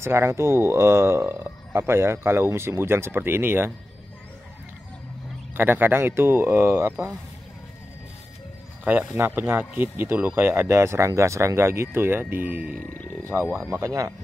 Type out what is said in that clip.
Sekarang tuh apa ya, kalau musim hujan seperti ini ya, kadang-kadang itu apa, kayak kena penyakit gitu loh, kayak ada serangga-serangga gitu ya di sawah. Makanya.